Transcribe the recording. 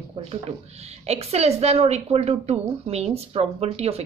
Equal to 2. X less than or equal to 2 means probability of